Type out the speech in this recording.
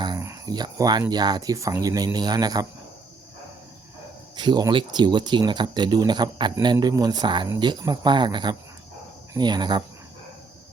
ๆว่านยาที่ฝังอยู่ในเนื้อนะครับ คือองค์เล็กจิ๋วก็จริงนะครับ แต่ดูนะครับอัดแน่นด้วยมวลสารเยอะมากๆนะครับ เนี่ยนะครับ